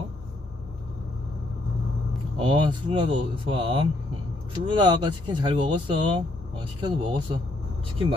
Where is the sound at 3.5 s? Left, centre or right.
Right.